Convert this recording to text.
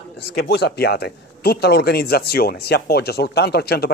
Che voi sappiate, tutta l'organizzazione si appoggia soltanto al 100%